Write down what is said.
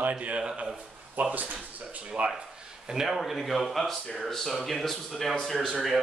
Idea of what the space is actually like. And now we're going to go upstairs. So again, this was the downstairs area.